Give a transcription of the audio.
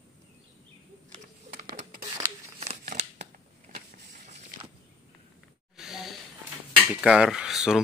Bikar showroom.